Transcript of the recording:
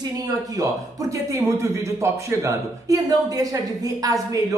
Sininho aqui, ó, porque tem muito vídeo top chegando. E não deixa de ver as melhores.